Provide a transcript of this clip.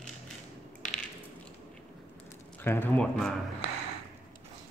แคร้งทั้งหมดมา